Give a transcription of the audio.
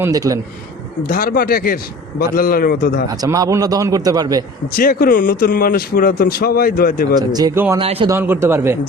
দেখলেন? ধার বাট একের বদলানোর মতো ধার। আচ্ছা, মা বোনরা দহন করতে পারবে? যে কোনো নতুন মানুষ পুরাতন সবাই দোয়াতে পারবে। যে কেউ অনায়াসে দহন করতে পারবে।